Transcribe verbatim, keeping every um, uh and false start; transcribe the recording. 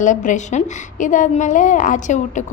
Celebration. ಇದಾದಮೇಲೆ ಆಚೆ ಊಟಕ್ಕೆ.